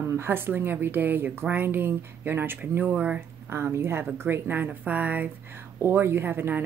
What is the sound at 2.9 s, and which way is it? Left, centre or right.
Speech, centre.